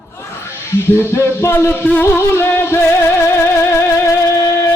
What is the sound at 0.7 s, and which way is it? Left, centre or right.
Music, left.